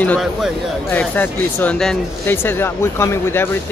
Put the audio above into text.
The right way, yeah, exactly. Exactly. So, and then they said that we're coming with everything.